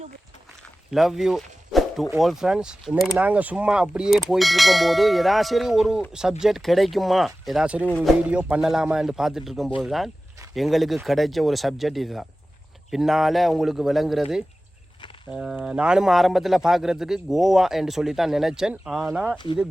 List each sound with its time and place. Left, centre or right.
0.9 s speech: centre